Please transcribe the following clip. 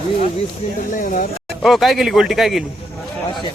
20 मिनिटं नाही येणार. हो, काय गेली गोल्टी? काय गेली?